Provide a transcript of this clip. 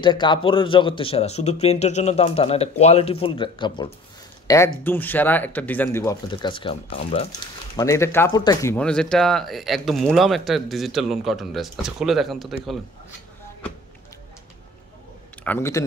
এটা কাপড়ের জগতে সেরা, শুধু প্রিন্টের জন্য দাম তা না, এটা কোয়ালিটিফুল কাপড়, একদম সেরা একটা ডিজাইন দিব আপনাদের কাছে আমরা। মানে এটা কাপড়টা কি মনে যেটা একদম মুলাম একটা digital loan cotton dress. আচ্ছা খুলে দেখান তো, দেখলেন আমি কিন্তু।